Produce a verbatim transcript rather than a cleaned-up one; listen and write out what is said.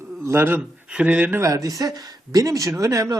sürelerini verdiyse benim için önemli.